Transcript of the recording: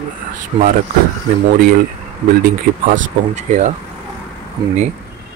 स्मारक memorial building के पास पहुंच गया हमने।